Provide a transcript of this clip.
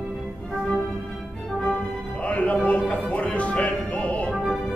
Dalla bocca fuori uscendo.